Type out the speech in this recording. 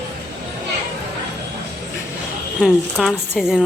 ಕಾಣಿಸ್ತಿದೆ.